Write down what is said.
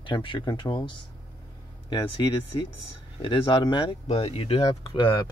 Temperature controls. It has heated seats. It is automatic, but you do have